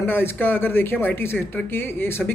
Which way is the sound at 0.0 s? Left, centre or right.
Left.